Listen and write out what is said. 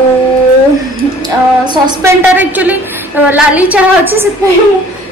ସସ୍ପେନ୍ଟାରେ actually ଲାଲି ଚାହା ଅଛି, ସେଥିପାଇଁ ମୁଁ।